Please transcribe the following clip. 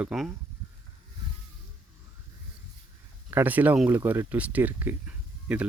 இருக்கும். கடைசியில் உங்களுக்கு ஒரு ட்விஸ்ட் இருக்குது இதில்.